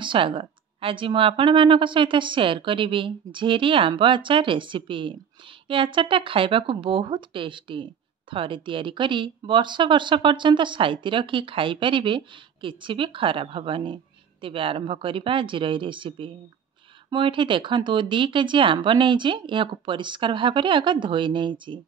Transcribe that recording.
ସ୍ୱାଗତ। ଆଜି ମୁଁ ଆପଣମାନଙ୍କ ସହିତ ସେୟାର କରିବି ଝିରି ଆମ୍ବ ଆଚାର ରେସିପି। ଏ ଆଚାରଟା ଖାଇବାକୁ ବହୁତ ଟେଷ୍ଟି। ଥରେ ତିଆରି କରି ବର୍ଷ ବର୍ଷ ପର୍ଯ୍ୟନ୍ତ ସାଇତି ରଖି ଖାଇପାରିବେ, କିଛି ବି ଖରାପ ହେବନି। ତେବେ ଆରମ୍ଭ କରିବା ଆଜିର ଏଇ ରେସିପି। ମୁଁ ଏଠି ଦେଖନ୍ତୁ 2 କେଜି ଆମ୍ବ ନେଇଛି। ଏହାକୁ ପରିଷ୍କାର ଭାବରେ ଆଗ ଧୋଇ ନେଇଛି।